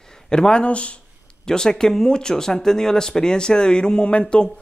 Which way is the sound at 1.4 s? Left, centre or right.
Centre.